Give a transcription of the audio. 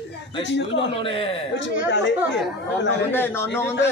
Tsis ua cas li.